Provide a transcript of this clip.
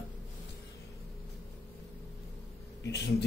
Get you some.